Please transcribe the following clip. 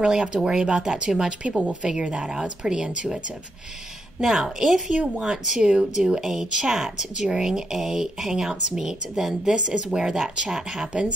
Really have to worry about that too much. People will figure that out. It's pretty intuitive. Now, if you want to do a chat during a Hangouts Meet, then this is where that chat happens.